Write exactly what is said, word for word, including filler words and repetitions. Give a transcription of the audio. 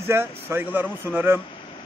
Size saygılarımı sunarım.